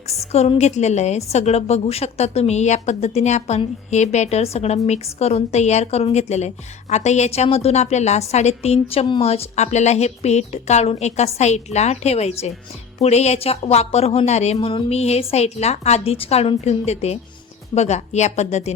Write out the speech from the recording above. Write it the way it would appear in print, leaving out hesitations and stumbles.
Mix करून घेतलेलं आहे सगळं, बघू शकता तुम्ही. या पद्धतीने आपण हे बॅटर सगळं मिक्स करून तयार करून घेतलेलं आहे. आता याच्यामधून आपल्याला 3.5 चम्मच आपल्याला हे पीठ काढून एका साईडला ठेवायचे. पुढे याचा वापर होणार आहे म्हणून मी हे साईडला आधीच काढून ठेवून देते. बघा या पद्धतीने.